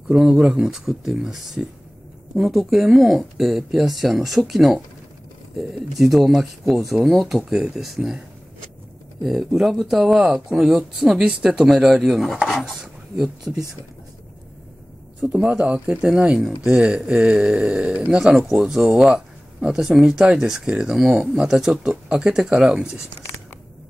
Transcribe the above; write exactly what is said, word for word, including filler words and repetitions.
クロノグラフも作っていますし、この時計も、えー、ピアス社の初期の、えー、自動巻き構造の時計ですね。えー、裏蓋はこのよっつのビスで留められるようになっています。よっつビスがあります。ちょっとまだ開けてないので、えー、中の構造は私も見たいですけれども、またちょっと開けてからお見せします。